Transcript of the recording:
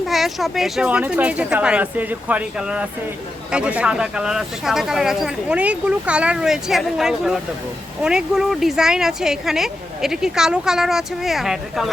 ভাইয়া শপে এসেও কিন্তু নিয়ে যেতে পারেন। আছে, এই যে খয়েরি কালার আছে, তারপর সাদা কালার আছে, সাদা কালার আছে, মানে অনেকগুলো কালার রয়েছে এবং অনেকগুলো ডিজাইন আছে এখানে। এটা কি কালো কালারও আছে ভাইয়া? হ্যাঁ, এটা কালো।